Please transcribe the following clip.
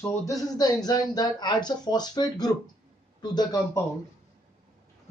So this is the enzyme that adds a phosphate group to the compound.